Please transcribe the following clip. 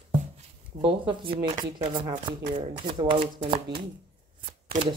Both of you make each other happy here. This is how it's going to be. With the